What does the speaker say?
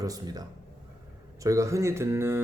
그렇습니다. 저희가 흔히 듣는